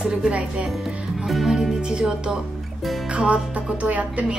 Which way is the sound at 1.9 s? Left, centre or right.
Centre.